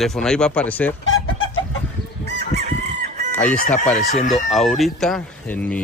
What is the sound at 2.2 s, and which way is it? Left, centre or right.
Chicken, right.